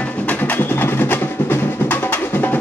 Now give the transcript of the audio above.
(no speech)